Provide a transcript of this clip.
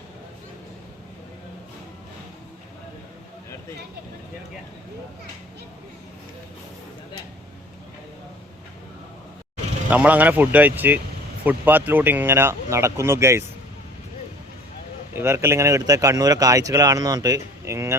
നമ്മളങ്ങനെ ഫുഡ് കഴിച്ച് ഫുട്പാത്തിലോട്ട് ഇങ്ങനെ നടക്കുന്നു ഗൈസ്. ഇവർക്കെല്ലാം ഇങ്ങനെ എടുത്ത കണ്ണൂരെ കാഴ്ചകളാണെന്ന് പറഞ്ഞിട്ട് ഇങ്ങനെ.